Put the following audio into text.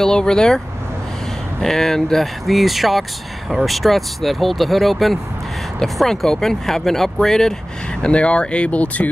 Over there, and these shocks or struts that hold the hood open, the frunk open, have been upgraded, and they are able to